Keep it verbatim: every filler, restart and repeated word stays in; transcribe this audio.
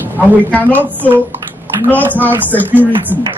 And we can also not have security.